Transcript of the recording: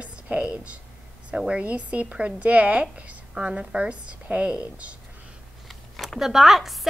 Page. So where you see predict on the first page. The box